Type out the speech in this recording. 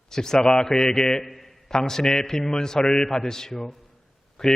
집사가 그에게 당신의 빚문서를 받으시오.